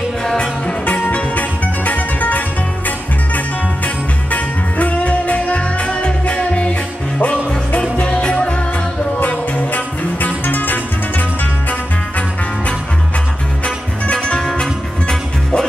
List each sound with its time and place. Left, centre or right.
0.2 s music: left
1.0 s music: left
9.2 s music: left
14.0 s music: left